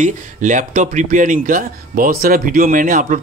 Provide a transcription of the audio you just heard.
Laptop repairing का बहुत सारा वीडियो मैंने अपलोड।